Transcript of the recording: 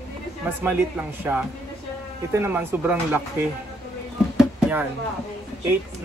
Mas maliit lang siya. Ito naman sobrang laki. Yan. 8.